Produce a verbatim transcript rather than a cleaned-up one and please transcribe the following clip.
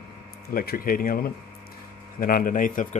electric heating element. And then underneath I've got